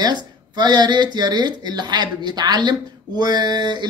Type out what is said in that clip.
فيا ريت يا ريت اللي حابب يتعلم.